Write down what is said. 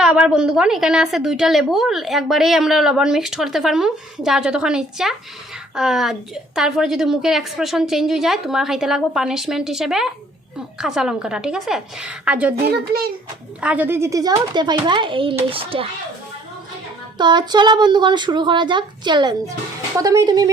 আবার বন্ধুগণ, এখানে আছে দুইটা লেবু, একবারেই আমরা লবণ মিক্সড করতে পারবো, যার যতক্ষণ ইচ্ছা। তারপরে যদি মুখের এক্সপ্রেশন চেঞ্জ হয়ে যায়, তোমার খাইতে লাগবো পানিশমেন্ট হিসেবে কাঁচা লঙ্কাটা, ঠিক আছে? আর যদি জিতে যাও, তে পাইবা এই লিস্টটা। তো চলো বন্ধুগণ, শুরু করা যাক চ্যালেঞ্জ। প্রথমেই তুমি।